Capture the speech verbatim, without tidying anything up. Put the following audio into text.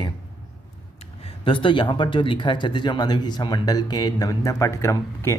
दोस्तों यहाँ पर जो लिखा है छत्तीसगढ़ माध्यमिक शिक्षा मंडल के नवीनतम पाठ्यक्रम के।